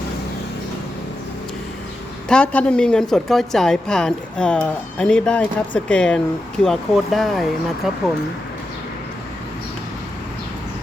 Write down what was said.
ถ้าท่านมีเงินสดก็จ่ายผ่าน อันนี้ได้ครับสแกน QR code ได้นะครับผม